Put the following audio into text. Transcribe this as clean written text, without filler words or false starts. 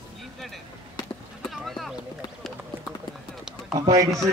Umpire decision.